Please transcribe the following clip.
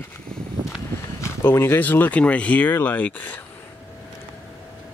But when you guys are looking right here, like,